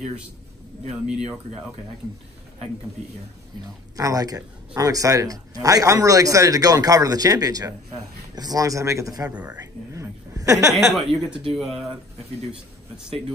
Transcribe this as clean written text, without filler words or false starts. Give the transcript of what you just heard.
Here's, you know, the mediocre guy. Okay, I can compete here. You know. I like it. I'm excited. Yeah. I'm really excited to go and cover the championship. Yeah. As long as I make it to February. Yeah, you make it. And what you get to do if you do state.